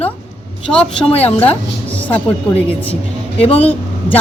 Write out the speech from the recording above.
সব সময় আমরা সাপোর্ট করে গেছি এবং।